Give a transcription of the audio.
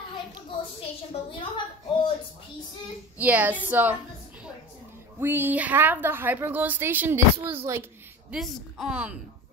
Hyperglow station, but we don't have all its pieces. Yeah, so we have the Hyperglow station. This was like this.